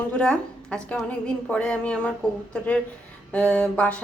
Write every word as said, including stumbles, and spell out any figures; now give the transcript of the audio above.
বন্ধুরা, আজকে অনেক দিন পরে আমি আমার কবুতরের বাসা।